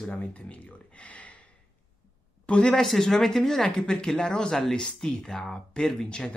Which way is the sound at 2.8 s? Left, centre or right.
Centre.